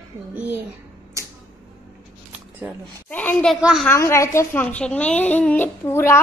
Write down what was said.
ये चलो फ्रेंड देखो, हम गए थे फंक्शन में, इनने पूरा।